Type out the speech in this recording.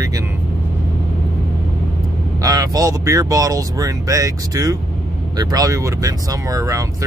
Friggin' if all the beer bottles were in bags too, there probably would have been somewhere around